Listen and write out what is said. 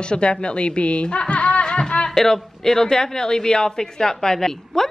She'll definitely be, it'll definitely be all fixed up by then. What